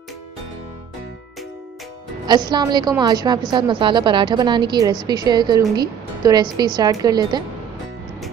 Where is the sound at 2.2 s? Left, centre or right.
Centre.